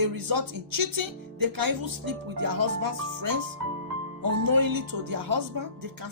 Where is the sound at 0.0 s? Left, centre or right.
Right.